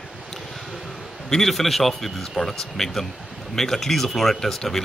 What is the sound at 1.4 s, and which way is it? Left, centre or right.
A man's voice, centre.